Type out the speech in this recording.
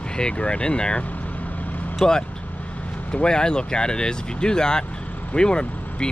Pig right in there. But the way I look at it is, if you do that, we want to be